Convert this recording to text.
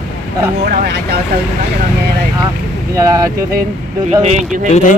Sư mua đâu ai cho sư nói cho con nghe đây. À, bây giờ là Chư Thiên đưa thư. Chư Thiên.